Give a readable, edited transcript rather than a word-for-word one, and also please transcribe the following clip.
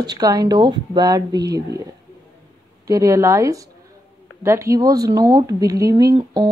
Kind of bad behavior. They realized that he was not believing.